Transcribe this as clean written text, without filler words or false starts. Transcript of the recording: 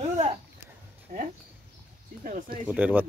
কুকুরের বাচ্চা।